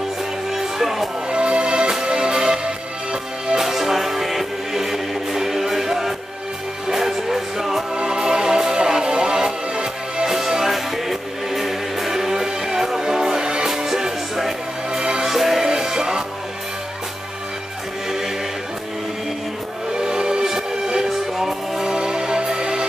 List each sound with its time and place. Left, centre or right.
0.5 s music: centre
1.3 s music: right
3.6 s music: centre
7.9 s music: right
10.2 s music: centre
13.0 s music: centre
15.2 s music: centre
20.0 s music: right; by 21.8 s centre
21.8 s music: right